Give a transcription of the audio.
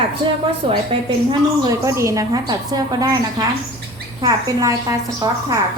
ตัดเสื้อก็สวยไปเป็นผ้านุ่งเลยก็ดีนะคะ ตัดเสื้อก็ได้นะคะ ค่ะ เป็นลายตาสกอตค่ะ